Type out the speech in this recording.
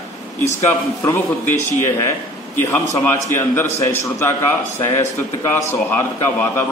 इसका प्रमुख उद्देश्य यह है कि हम समाज के अंदर सहिष्णुता का, सह अस्तित्व का, सौहार्द का वातावरण।